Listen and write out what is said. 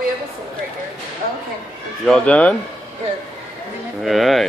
We have a sink right here. Okay. You all done? Yeah. All right.